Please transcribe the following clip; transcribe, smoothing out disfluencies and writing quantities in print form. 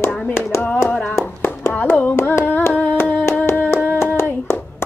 Melhora. Alô, mãe.